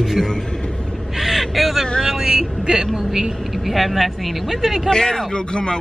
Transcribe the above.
It was a really good movie. If you have not seen it, when did it come out? And it's going to come out.